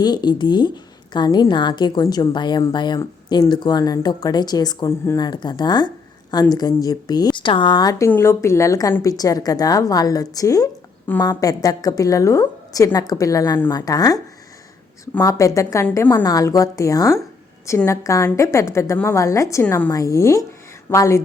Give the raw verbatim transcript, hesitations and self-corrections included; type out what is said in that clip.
ఇది కానీ నాకే కొంచెం భయం భయం, ఎందుకు అని అంటే ఒక్కడే చేసుకుంటున్నాడు కదా అందుకని చెప్పి. స్టార్టింగ్లో పిల్లలు కనిపించారు కదా, వాళ్ళు వచ్చి మా పెద్దక్క పిల్లలు, చిన్నక్క పిల్లలు అనమాట. మా పెద్దక్క అంటే మా నాలుగో అత్తయ్య, చిన్నక్క అంటే పెద్ద పెద్దమ్మ వాళ్ళ చిన్నమ్మాయి. వాళ్ళ.